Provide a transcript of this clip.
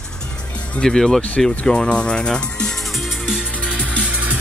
I'll give you a look, see what's going on right now.